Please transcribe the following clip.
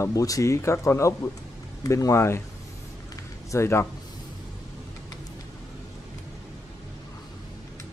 Bố trí các con ốc bên ngoài dày đặc.